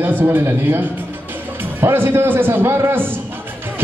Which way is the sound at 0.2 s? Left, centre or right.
Right.